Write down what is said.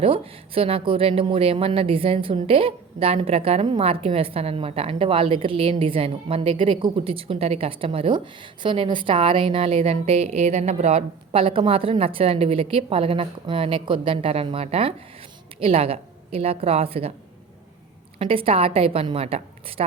So నాకు 2, 3 ఏమన్నా designs ఉంటే దాని ప్రకారం మార్కింగ్ వేస్తానమాట. అంటే వాళ్ళ దగ్గర లేని డిజైను మన దగ్గర ఎక్కువ కుట్టించుకుంటారు ఈ కస్టమరు. సో నేను స్టార్ అయినా లేదంటే ఏదన్నా బ్రాడ్ పలక మాత్రం నచ్చదండి వీళ్ళకి, పలక నెక్ వద్దంటారనమాట. ఇలాగా ఇలా క్రాస్గా అంటే స్టార్ టైప్ అనమాట.